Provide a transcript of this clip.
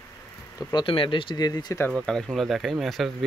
তো প্রথমে অ্যাড্রেসটি দিয়ে দিচ্ছি, তারপর কালেকশনগুলো দেখাই। মেসার্স।